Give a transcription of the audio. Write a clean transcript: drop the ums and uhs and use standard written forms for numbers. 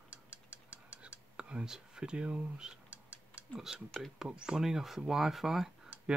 Let's go into videos. Got some Big Buck Bunny off the Wi-Fi.